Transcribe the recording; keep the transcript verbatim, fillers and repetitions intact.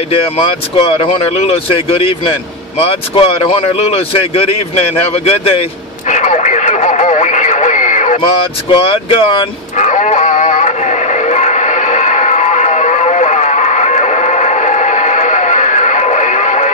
There, Mod Squad, Honolulu say good evening. Mod Squad, Honolulu say good evening. Have a good day. Smoking Super Bowl weekend wave. Mod Squad gone. Aloha.